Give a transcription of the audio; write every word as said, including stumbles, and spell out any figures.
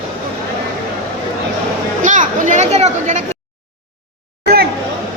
అన్నా, కొంచెం వెనక్కి రా, కొంచెం వెనక్కి.